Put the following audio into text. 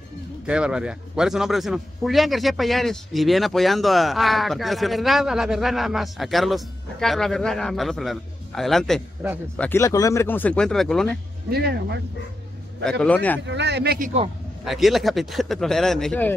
Qué barbaridad. ¿Cuál es su nombre, vecino? Julián García Payares. Y viene apoyando al Partido A la verdad nada más. A Carlos. A Carlos, la verdad nada más. Carlos Fernández. Adelante. Gracias. Aquí la colonia, mire cómo se encuentra la colonia. Miren nomás. La colonia. Petrolera de México. Aquí es la capital petrolera de México. Sí.